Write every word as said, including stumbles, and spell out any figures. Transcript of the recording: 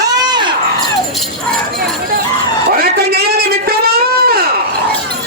పోరాటం చేయాలి మిత్రమా.